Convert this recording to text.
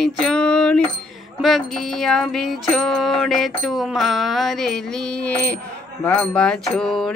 छोड़ी, बगिया भी छोड़े तुम्हारे लिए, बाबा छोड़।